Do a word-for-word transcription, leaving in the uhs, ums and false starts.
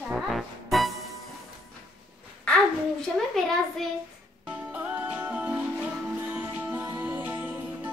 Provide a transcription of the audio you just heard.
A můžeme vyrazit.